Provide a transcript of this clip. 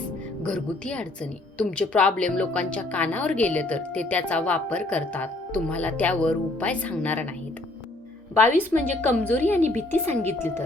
घरगुती अडचणी. तुमचे प्रॉब्लेम लोकांच्या कानावर गेले तर ते त्याचा वापर करतात, तुम्हाला त्यावर उपाय सांगणार नाहीत. 22 म्हणजे कमजोरी आणि भीती सांगितली तर.